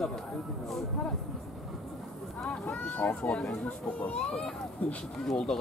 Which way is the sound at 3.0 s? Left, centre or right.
Centre.